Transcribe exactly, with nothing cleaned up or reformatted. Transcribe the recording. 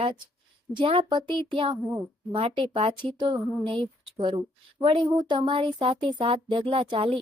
જ્યાં પતિ ત્યાં હું, માટે પાછી તો હું નહીં જ ફરું. વળી હું તમારી સાથે સાત ડગલાં ચાલી.